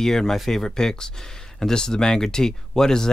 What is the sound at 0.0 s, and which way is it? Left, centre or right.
Speech, centre.